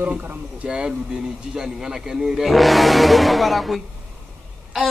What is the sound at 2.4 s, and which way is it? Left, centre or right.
Speech, centre.